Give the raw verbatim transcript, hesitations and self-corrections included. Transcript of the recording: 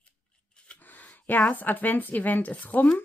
Ja, das Adventsevent ist rum.